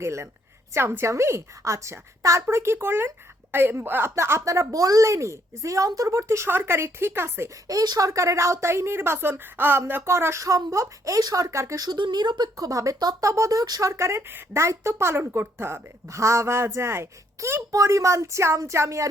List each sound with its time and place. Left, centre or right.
0.0 s speech: right
7.7 s speech: right
11.9 s speech: right